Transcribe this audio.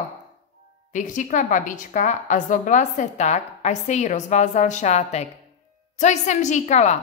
Vykřikla babička a zlobila se tak, až se jí rozvázal šátek. Co jsem říkala?